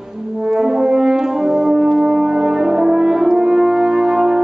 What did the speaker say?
(no speech)